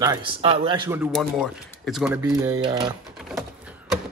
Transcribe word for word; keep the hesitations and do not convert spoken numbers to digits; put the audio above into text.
Nice. All right, we're actually gonna do one more. It's gonna be a uh,